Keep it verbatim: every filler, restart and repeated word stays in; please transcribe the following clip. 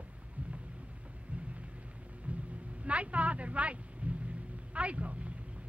My father writes. I go.